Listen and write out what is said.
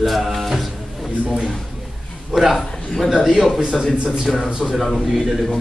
Il momento. Ora, guardate, io ho questa sensazione, non so se la condividete con